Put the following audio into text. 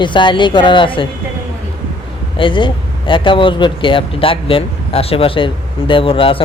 চাইলেই করার আছে। এই যে একা বসবেন কে, আপনি ডাকবেন, আশেপাশের দেবররা আছে।